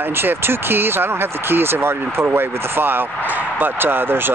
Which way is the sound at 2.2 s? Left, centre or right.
Right.